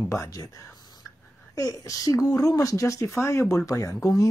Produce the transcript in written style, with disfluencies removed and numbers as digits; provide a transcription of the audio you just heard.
Budget. Eh, siguro mas justifiable pa yan kung